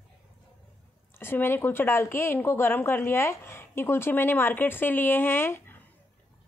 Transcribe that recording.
इसमें मैंने कुलचे डाल के इनको गर्म कर लिया है। ये कुलचे मैंने मार्केट से लिए हैं।